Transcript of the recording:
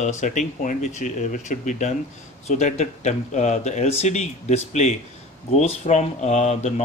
Setting point which should be done so that the LCD display goes from the